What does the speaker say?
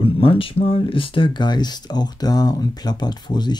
Und manchmal ist der Geist auch da und plappert vor sich.